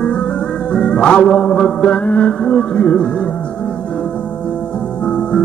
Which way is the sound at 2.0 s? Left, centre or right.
Left.